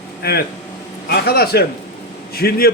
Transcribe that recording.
Evet. Arkadaşım şimdi.